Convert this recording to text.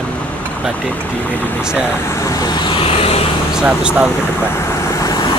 Batik di Indonesia untuk 100 tahun ke depan.